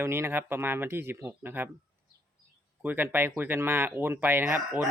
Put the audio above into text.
วๆนี้นะครับ ประมาณวันที่ 16นะครับ คุยกันไปคุยกันมาโอนไปนะครับโอน